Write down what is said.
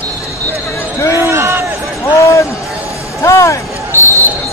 2, 1, time!